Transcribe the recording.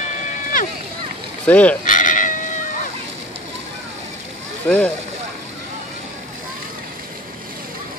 Sit. Sit.